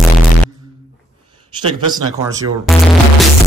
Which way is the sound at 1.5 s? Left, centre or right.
Centre.